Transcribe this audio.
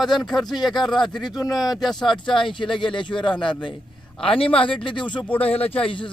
उत्पादन खर्च एका रात्रीतून त्या 60च्या 80ला गेल्याशिवाय राहणार नाही आणि मागितले दिवस पुढं ह्याला 40.